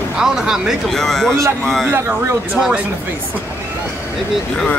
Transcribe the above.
I don't know how to make them. Boy, you like a real tourist in the face. You ever